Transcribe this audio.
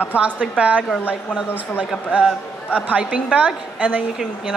A plastic bag or like one of those for like a piping bag, and then you can,